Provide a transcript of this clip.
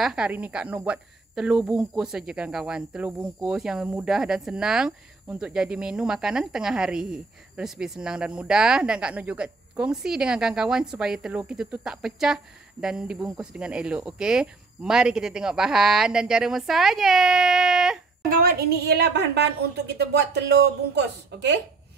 Hari ni Kak Noh buat telur bungkus saja kawan-kawan. Telur bungkus yang mudah dan senang untuk jadi menu makanan tengah hari. Resipi senang dan mudah, dan Kak Noh juga kongsi dengan kawan-kawan supaya telur kita tu tak pecah dan dibungkus dengan elok. Okey, mari kita tengok bahan dan cara masaknya. Kawan-kawan, ini ialah bahan-bahan untuk kita buat telur bungkus. Okey.